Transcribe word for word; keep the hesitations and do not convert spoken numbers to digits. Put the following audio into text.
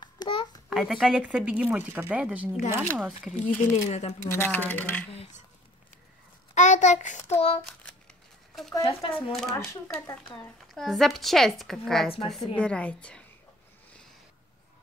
Да. А это коллекция бегемотиков, да? Я даже не Да. глянула, скорее всего. Юбилейная там, по-моему, серия Да, да. называется. Это что? Сейчас посмотрим. Башенка такая. Запчасть какая-то, Вот, смотри. Собирайте.